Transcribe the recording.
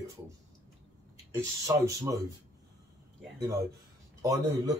Beautiful. It's so smooth. Yeah. You know, I knew.